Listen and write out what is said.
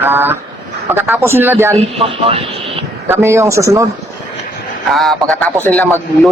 Pagkatapos nila diyan, kami yung susunod. Pagkatapos nila mag